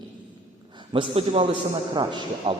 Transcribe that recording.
Ми сподівалися на краще, а